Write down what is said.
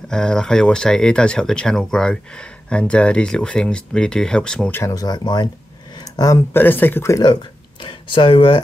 Like I always say, it does help the channel grow, and these little things really do help small channels like mine. But let's take a quick look. So